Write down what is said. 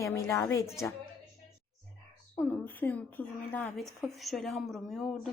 Mayamı ilave edeceğim. Unumu, suyumu, tuzumu ilave edip hafif şöyle hamurumu yoğurdum.